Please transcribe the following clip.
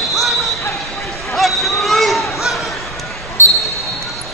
Action blue!